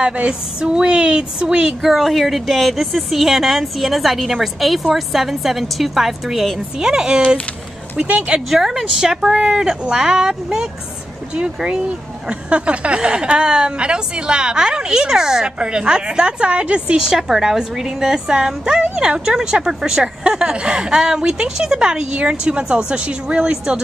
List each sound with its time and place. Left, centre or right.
0.0 s speech: centre
1.8 s speech: centre; by 8.4 s right
8.5 s a woman's voice: centre